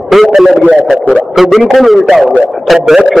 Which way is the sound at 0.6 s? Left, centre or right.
Centre.